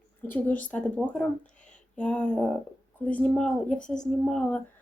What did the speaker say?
Хотіла дуже стати блогером. Я коли знімала, я все знімала.